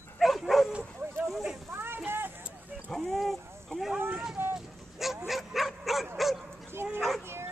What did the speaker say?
Oh, he's over there. Midas!